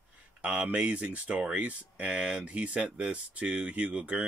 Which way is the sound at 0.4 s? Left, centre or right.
Right.